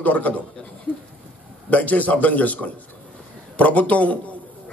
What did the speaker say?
దొరకదు. దయచేసి అర్థం చేసుకోండి. ప్రభుత్వం.